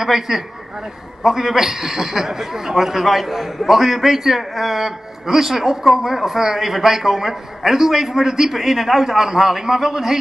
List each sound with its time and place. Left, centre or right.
0.0 s a man's voice: centre